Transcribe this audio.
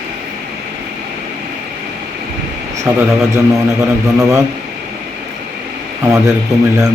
সাথে থাকার জন্য অনেক অনেক ধন্যবাদ। আমাদের কুমিল্লা।